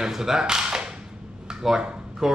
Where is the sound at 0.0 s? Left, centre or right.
Centre.